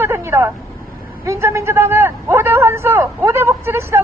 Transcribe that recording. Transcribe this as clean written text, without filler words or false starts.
됩니다. 민주민주당은 5대 환수, 5대 복지를 시작.